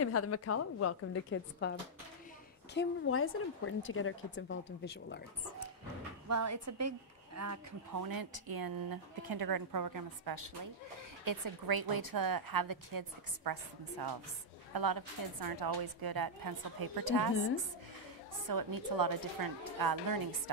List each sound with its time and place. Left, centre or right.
0.0 s a woman's voice: left
6.2 s speech: right
18.5 s speech: right